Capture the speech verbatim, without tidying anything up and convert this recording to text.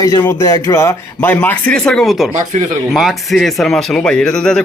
সাইজের মধ্যে এক জোড়া ভাই মাক্সি রেসার কবুতর। মাক্সি রেসার কবুতর। মাক্সি রেসার মাশাআল্লাহ ভাই, এটা তো দেখা যায়।